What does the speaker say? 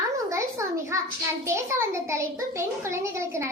நான் உங்கள் சோமிகா. நான் பேச வந்த தலைப்பு பெண் குழந்தைகளுக்கு.